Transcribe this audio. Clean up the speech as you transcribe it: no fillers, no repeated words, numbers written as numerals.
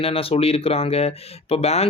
என்னென்ன சொல்லியிருக்கிறாங்க? இப்போ பேங்க்.